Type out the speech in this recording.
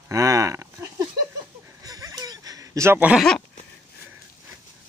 Nah. Iso apa ora?